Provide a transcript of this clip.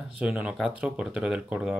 Soy Nono Castro, portero del Córdoba.